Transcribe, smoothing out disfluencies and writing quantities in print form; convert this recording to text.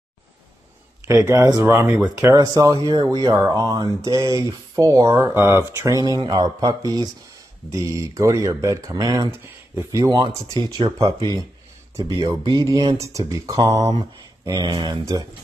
Hey guys, Rami with Carasel here. We are on day 4 of training our puppies the go to your bed command. If you want to teach your puppy to be obedient, to be calm, and